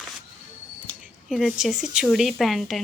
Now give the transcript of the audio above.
ఇది వచ్చేసి చూడీ ప్యాంట్.